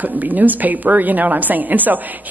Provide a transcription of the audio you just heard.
Couldn't be newspaper, you know what I'm saying? And so